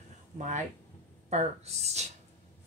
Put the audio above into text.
My first.